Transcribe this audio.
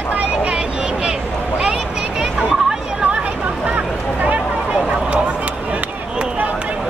低嘅意見，你自己都可以攞起本筆寫低你任何嘅意見。